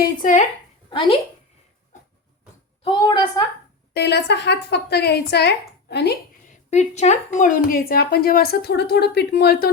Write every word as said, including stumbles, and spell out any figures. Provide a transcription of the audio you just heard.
घ्यायचं आहे आणि थोडासा तेलाचा हात फक्त घ्यायचा आहे आणि पीठ छान मळून घ्यायचं आहे. आपण जेव्हा असं थोडं थोडं पीठ मळतो.